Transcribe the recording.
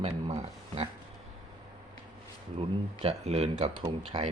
แม่นมากนะ ลุ้นเจริญกับธงชัย